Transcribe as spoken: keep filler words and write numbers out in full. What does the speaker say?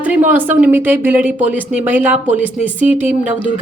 મહોત્સવ નિમિત્તે ભીલડી પોલીસની મહિલા પોલીસની સી ટીમ નવદુર્ગા.